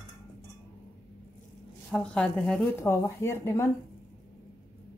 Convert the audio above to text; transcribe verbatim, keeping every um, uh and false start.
Hal qaado haruud oo wax yar dhiman.